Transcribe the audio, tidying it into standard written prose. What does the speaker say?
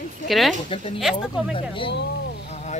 ¿Cree? Porque él tenía ¿Esto cómo me queda? Ajá.